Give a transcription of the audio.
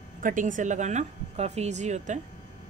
Cutting से लगाना काफ़ी इजी होता है।